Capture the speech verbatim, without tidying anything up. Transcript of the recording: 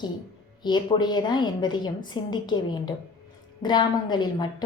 ஏற்புடையதா என்பதையும் சிந்திக்க வேண்டும். கிராமங்களில் மட்டும்.